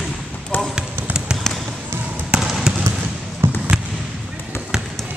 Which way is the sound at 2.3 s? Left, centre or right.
Centre.